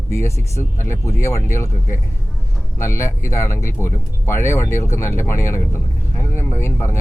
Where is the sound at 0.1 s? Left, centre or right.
Left.